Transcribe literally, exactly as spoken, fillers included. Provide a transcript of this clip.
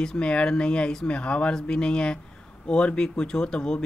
इसमें ऐड नहीं है, इसमें हावर्स भी नहीं है, और भी कुछ हो तो वो भी।